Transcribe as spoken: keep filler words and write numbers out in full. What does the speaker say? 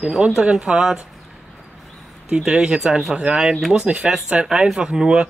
Den unteren Part, die drehe ich jetzt einfach rein. Die muss nicht fest sein, einfach nur,